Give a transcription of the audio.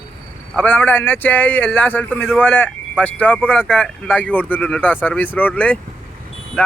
അപ്പോൾ നമ്മുടെ NHAI എല്ലാ സ്ഥലത്തും ഇതുപോലെ ബസ് സ്റ്റോപ്പുകളൊക്കെ ഉണ്ടാക്കി കൊടുത്തിട്ടുണ്ട് കേട്ടോ സർവീസ് റോഡിൽ.